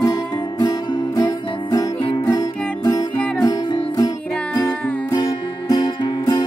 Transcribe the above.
Esos ojitos que me hicieron suspirar.